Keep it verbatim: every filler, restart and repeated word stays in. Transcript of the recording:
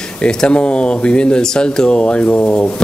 Estamos viviendo en Salto algo.